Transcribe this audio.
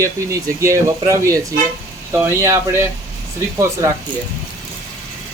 ડીએપીની જગ્યાએ વપરાવીએ છીએ, તો અહીંયા આપણે શ્રીફોસ રાખીએ.